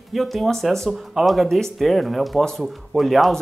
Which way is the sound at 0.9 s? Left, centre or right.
Centre.